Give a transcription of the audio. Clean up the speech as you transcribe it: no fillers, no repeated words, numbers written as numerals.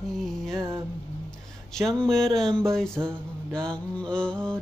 Em chẳng biết em bây giờ đang ở.